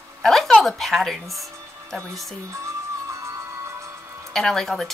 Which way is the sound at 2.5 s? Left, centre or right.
Right.